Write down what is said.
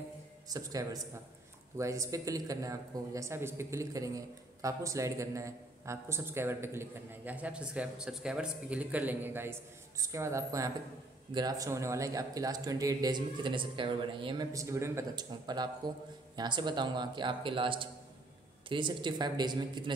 Subscribers का। तो guys इस पर क्लिक करना है आपको। जैसे आप इस पर क्लिक करेंगे तो आपको स्लाइड करना है, आपको सब्सक्राइबर पे क्लिक करना है। जैसे आप सब्सक्राइबर्स पे क्लिक कर लेंगे गाइस, तो उसके बाद आपको यहाँ पे ग्राफ शो होने वाला है कि आपके लास्ट 28 डेज में कितने सब्सक्राइबर बढ़े हैं। ये मैं पिछली वीडियो में बता चुका हूँ, पर आपको यहाँ से बताऊँगा कि आपके लास्ट 365 डेज में कितने।